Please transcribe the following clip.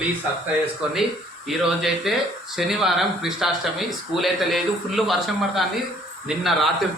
Please subscribe చేసుకోండి. ఈ రోజు అయితే శనివారం, కృష్ణాష్టమి, స్కూల్ అయితే లేదు. ఫుల్ వర్షం పడుతుంది. నిన్న రాత్రి.